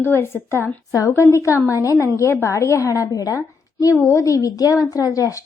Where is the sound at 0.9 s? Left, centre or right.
Left.